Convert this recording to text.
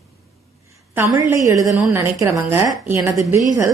தமிழ்ல எழுதணும்னு நினைக்கிறவங்க எனது பில்கள்.